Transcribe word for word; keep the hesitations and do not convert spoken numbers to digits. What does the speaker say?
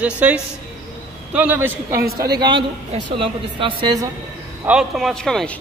dezesseis. Toda vez que o carro está ligado, essa lâmpada está acesa automaticamente.